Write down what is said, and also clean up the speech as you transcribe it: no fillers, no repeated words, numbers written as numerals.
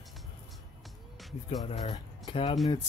We've got our cabinets.